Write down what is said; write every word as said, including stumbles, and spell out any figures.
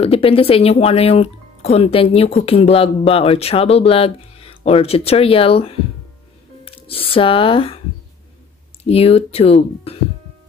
Depende sa inyo kung ano yung content nyo, cooking vlog ba or travel vlog or tutorial sa YouTube.